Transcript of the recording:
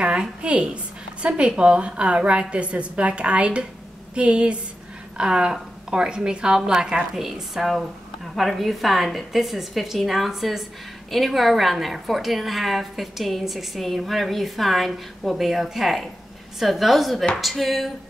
Eye peas. Some people write this as black-eyed peas, or it can be called black-eyed peas. So whatever you find, this is 15 ounces, anywhere around there, 14 and a half, 15, 16, whatever you find will be okay. So those are the two